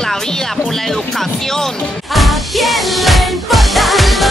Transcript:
La vida, por la educación. ¿A quién le importan?